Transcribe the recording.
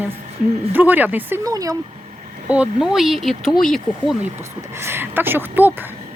Другорядний синонім одної і тої кухонної посуди. Так що хто б